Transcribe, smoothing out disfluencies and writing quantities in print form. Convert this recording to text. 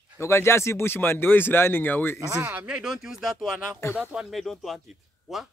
You can just see Bushman the way he's running away. Ah, me I don't use that one, uncle. That one me I don't want it. What?